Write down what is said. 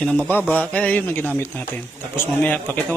Na mababa, kaya yun ang ginamit natin. Tapos mamaya pakita.